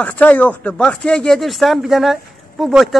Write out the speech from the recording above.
Bağça yoxdur. Bağçaya gedirsən, bir dənə bu boyda.